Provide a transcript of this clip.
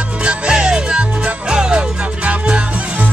(no speech)